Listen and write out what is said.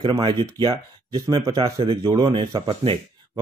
आयोजित किया, जिसमें 50 से अधिक जोड़ों ने सपत्नीक।